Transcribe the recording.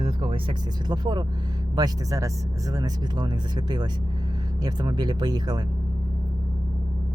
Додаткової секції світлофору. Бачите, зараз зелене світло у них засвітилось, і автомобілі поїхали.